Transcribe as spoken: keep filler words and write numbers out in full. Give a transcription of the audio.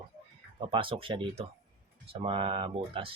Papasok siya dito sa mga butas.